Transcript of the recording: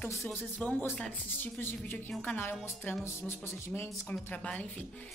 Então, se vocês vão gostar desses tipos de vídeo aqui no canal, eu mostrando os meus procedimentos, como eu trabalho, enfim.